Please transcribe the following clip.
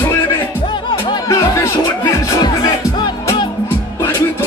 Bully me. No fish shoot, bill shoot for me. But we.